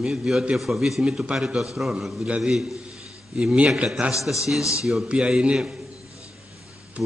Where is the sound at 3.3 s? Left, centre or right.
Centre.